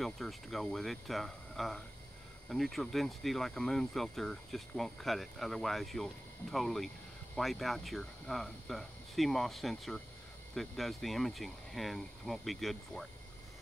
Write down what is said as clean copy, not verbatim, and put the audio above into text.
Filters to go with it. A neutral density like a moon filter just won't cut it. Otherwise you'll totally wipe out your the CMOS sensor that does the imaging and won't be good for it.